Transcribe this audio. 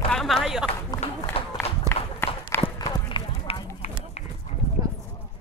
Mario.